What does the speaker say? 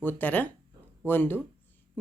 ಉತ್ತರ 1.